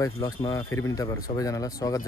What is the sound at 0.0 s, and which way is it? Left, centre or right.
Speech, centre.